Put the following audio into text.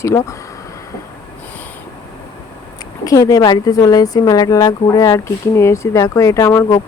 ছিল। খেয়ে দিয়ে বাড়িতে চলে এসেছি মেলা টেলা ঘুরে। আর কী কী নিয়ে এসেছি দেখো, এটা আমার।